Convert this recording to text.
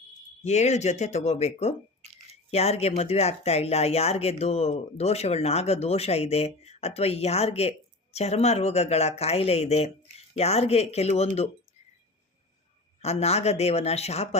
7 ಜೊತೆ ತಗೋಬೇಕು. ಯಾರಿಗೆ ಮದುವೆ ಆಗ್ತಾಯಿಲ್ಲ, ಯಾರಿಗೆ ದೋಷಗಳು, ನಾಗ ದೋಷ ಇದೆ, ಅಥವಾ ಯಾರಿಗೆ ಚರ್ಮ ರೋಗಗಳ ಕಾಯಿಲೆ ಇದೆ, ಯಾರಿಗೆ ಕೆಲವೊಂದು ಆ ನಾಗದೇವನ ಶಾಪ.